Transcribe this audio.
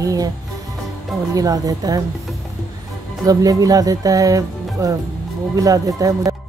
है और ये ला देता है, गमले भी ला देता है, वो भी ला देता है मुझे।